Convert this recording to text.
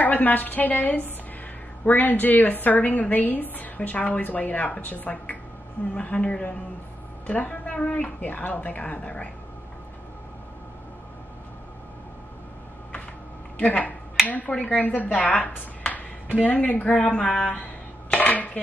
Start with mashed potatoes. We're gonna do a serving of these, which I always weigh it out, which is like 100 and, did I have that right? Yeah, I don't think I had that right. Okay, 140 grams of that. Then I'm gonna grab my chicken.